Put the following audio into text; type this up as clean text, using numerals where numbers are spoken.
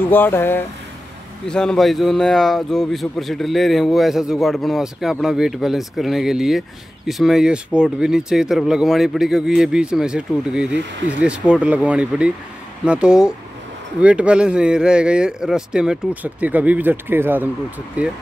जुगाड़ है किसान भाई जो नया जो भी सुपर सीडर ले रहे हैं वो ऐसा जुगाड़ बनवा सकें अपना वेट बैलेंस करने के लिए। इसमें ये सपोर्ट भी नीचे की तरफ लगवानी पड़ी क्योंकि ये बीच में से टूट गई थी, इसलिए सपोर्ट लगवानी पड़ी, ना तो वेट बैलेंस नहीं रहेगा, ये रास्ते में टूट सकती है, कभी भी झटके के साथ में टूट सकती है।